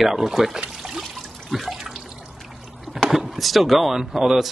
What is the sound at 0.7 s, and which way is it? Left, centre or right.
Pour, centre.